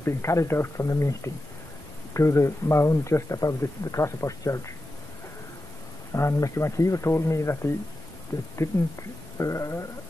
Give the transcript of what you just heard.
Being carried out from the meeting to the mound just above the Crossabos Church. And Mr. McKeever told me that they didn't